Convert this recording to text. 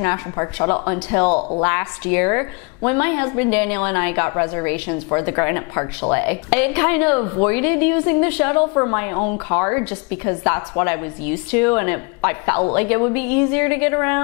National Park shuttle until last year when my husband Daniel and I got reservations for the Granite Park Chalet. I had kind of avoided using the shuttle for my own car just because that's what I was used to and I felt like it would be easier to get around.